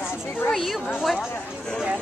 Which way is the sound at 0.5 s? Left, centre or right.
Centre.